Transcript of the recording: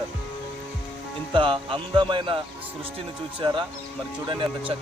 ఇంత అందమైన సృష్టిని చూచారా? మరి చూడండి ఎంత.